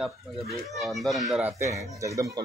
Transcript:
आप जब अंदर अंदर आते हैं जगदम।